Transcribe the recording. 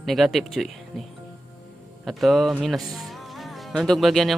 negatif cuy nih, atau minus. Nah, untuk bagian yang